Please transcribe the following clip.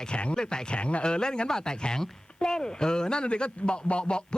แข็งเรียกแตะแข็งอะเออเล่นกันป่ะแตะแข็ง เล่น เออนั่นน่ะดิก็บอก